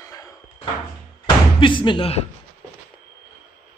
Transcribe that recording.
Bismillah.